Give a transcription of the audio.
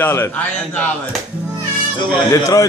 ע"ד. דעטרויט.